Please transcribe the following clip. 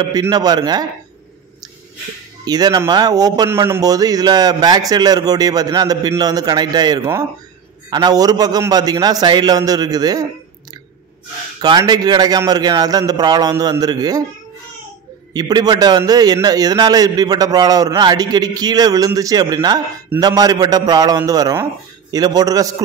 பின்னை பாருங்கள். இதை நம்ம ஓப்பன் பண்ணும்போது இதில் பேக் சைடில் இருக்கக்கூடிய பார்த்தீங்கன்னா அந்த பின்னில் வந்து கனெக்ட் ஆகிருக்கும். ஆனால் ஒரு பக்கம் பார்த்தீங்கன்னா சைடில் வந்து இருக்குது. கான்டாக்ட் கிடைக்காம இருக்கிறனால தான் இந்த ப்ராப்ளம் வந்து வந்திருக்கு. இப்படிப்பட்ட வந்து என்ன எதனால் இப்படிப்பட்ட ப்ராப்ளம் வரும்னா, அடிக்கடி கீழே விழுந்துச்சு அப்படின்னா இந்த மாதிரிப்பட்ட ப்ராப்ளம் வந்து வரும். இதில் போட்டிருக்க ஸ்க்ரூ.